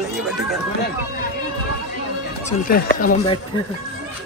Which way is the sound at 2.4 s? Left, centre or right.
Left.